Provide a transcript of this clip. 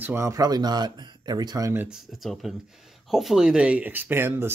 So while probably not every time it's open. Hopefully they expand the